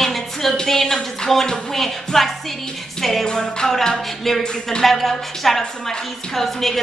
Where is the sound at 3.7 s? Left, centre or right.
Centre.